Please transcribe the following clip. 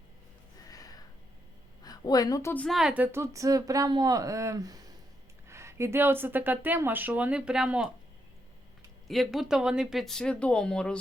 Ой, ну тут, знаєте, тут прямо іде оце така тема, що вони прямо, як будто вони підсвідомо.